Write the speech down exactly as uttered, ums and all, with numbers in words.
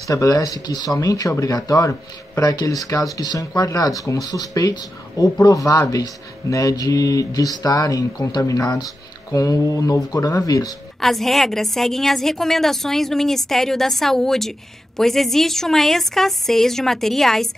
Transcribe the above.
Estabelece que somente é obrigatório para aqueles casos que são enquadrados como suspeitos ou prováveis, né, de, de estarem contaminados com o novo coronavírus. As regras seguem as recomendações do Ministério da Saúde, pois existe uma escassez de materiais.